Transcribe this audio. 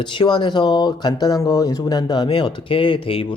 치환해서 간단한 거 인수분해한 다음에 어떻게 대입으로.